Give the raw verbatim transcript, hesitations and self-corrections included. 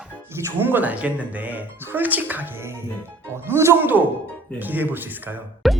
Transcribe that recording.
이게 좋은 건 알겠는데 솔직하게 네. 어느 정도 예. 기대해 볼 수 있을까요?